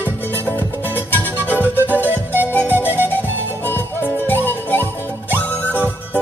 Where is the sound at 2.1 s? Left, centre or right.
Right.